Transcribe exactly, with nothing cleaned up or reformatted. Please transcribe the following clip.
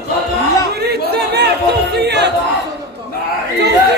نريد سماع توصيات.